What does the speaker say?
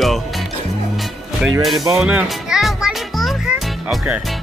Go. So you ready to bowl now? Volleyball, huh? Okay.